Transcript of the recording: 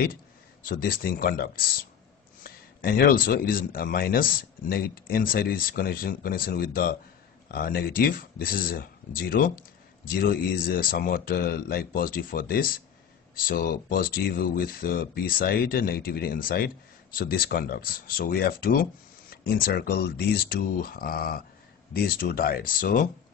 So this thing conducts. And here also it is minus, negative N side is connection with the negative. This is 0. 0 is somewhat like positive for this. So positive with P side, negative in N side. So this conducts. So we have to encircle these two diodes. So